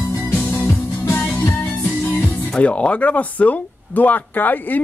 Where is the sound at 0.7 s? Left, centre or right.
Left.